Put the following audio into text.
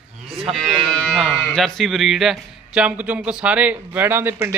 ہاں، جرسی بریڈ ہے۔ چمک چمک سارے وہڑاں دے پنڈے۔